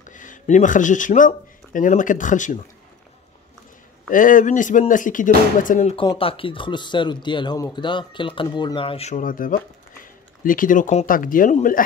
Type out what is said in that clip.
ملي ما خرجتش الماء يعني راه ما كتدخلش الماء. بالنسبة للناس اللي كيديروا مثلا ال contact، كيدخلوا الساروت ديالهم وكذا، كاين القنبول مع الشورى دابا اللي كيديروا contact ديالهم من.